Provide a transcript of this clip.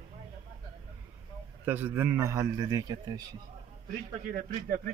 تاسو دننه حال د دې کتلی شئ.